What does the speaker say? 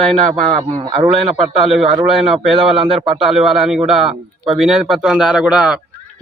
అర్హులైన పట్టాలు, అర్హులైన పేదవాళ్ళందరూ పట్టాలు ఇవ్వాలని కూడా ఒక వినతి పత్రం ద్వారా కూడా.